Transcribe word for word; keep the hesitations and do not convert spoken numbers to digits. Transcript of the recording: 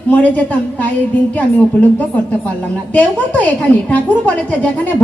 মরে যেতাম, তাই এই দিনটি আমি উপলব্ধ করতে পারলাম না। দেওঘর তো এখানে, ঠাকুর বলেছে যেখানে।